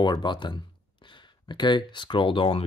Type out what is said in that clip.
Power button. Okay, scroll down.